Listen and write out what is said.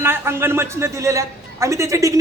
अंगणमंचने दिलेल्या आहेत. आम्ही त्याची.